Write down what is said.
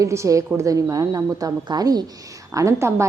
చేయకూడదని మనం నమ్ముతాము. కానీ అనంత్ అంబానీ.